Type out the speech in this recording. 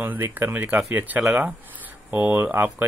देखकर मुझे काफ़ी अच्छा लगा। और आपका।